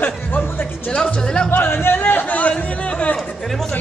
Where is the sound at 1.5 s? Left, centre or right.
Left.